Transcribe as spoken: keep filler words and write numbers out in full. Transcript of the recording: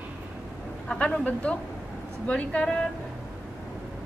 Akan membentuk sebuah lingkaran.